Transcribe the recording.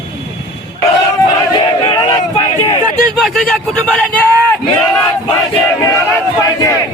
सतीश भोसलेच्या कुटुंबाला न्याय मिळालाच पाहिजे, मिळालाच पाहिजे.